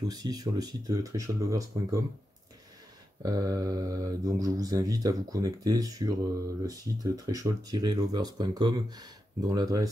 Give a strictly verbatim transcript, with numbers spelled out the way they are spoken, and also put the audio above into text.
Aussi sur le site threshold lovers point com. Euh, donc je vous invite à vous connecter sur euh, le site threshold tiret lovers point com dont l'adresse